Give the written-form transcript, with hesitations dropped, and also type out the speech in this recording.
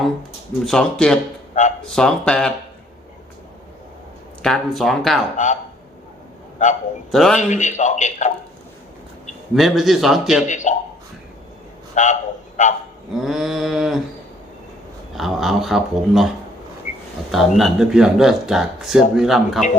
27 ครับ 28 กัน 29 ครับ ครับผม แต่ว่า เน้นไปที่27ครับ เน้นไปที่27 ที่สองครับผมครับ เอาครับผมเนาะเอาตามนั้นเด้อเพียงเด้อจากเซียนบุรีรัมย์ครับผม